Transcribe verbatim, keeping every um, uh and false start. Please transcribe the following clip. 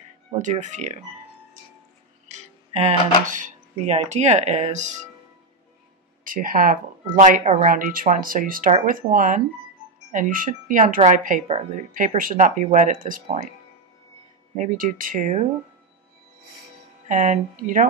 We'll do a few. And the idea is to have light around each one. So you start with one, and you should be on dry paper. The paper should not be wet at this point. Maybe do two, and you don't